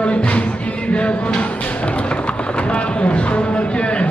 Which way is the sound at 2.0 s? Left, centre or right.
Left.